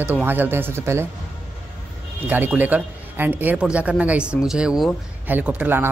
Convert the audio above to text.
तो वहाँ चलते हैं सबसे पहले गाड़ी को लेकर। एंड एयरपोर्ट जाकर ना गाइस मुझे वो हेलीकॉप्टर लाना।